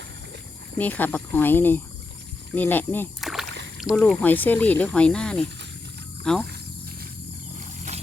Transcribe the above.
นี่ค่ะ บักหอยนี่ นี่แหละนี่ บ่รู้หอยเชอรี่หรือหอยนานี่ เอา